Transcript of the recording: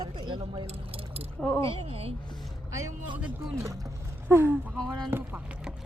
Oo. Kaya nga eh. Ayaw mo agad kunin. Pakawalan mo pa.